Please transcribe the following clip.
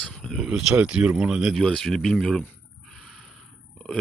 Ölçü aleti diyorum ona, ne diyorlar ismini bilmiyorum.